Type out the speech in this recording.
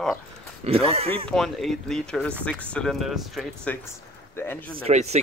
You know, 3.8 liters, 6 cylinders, straight six. The engine straight six.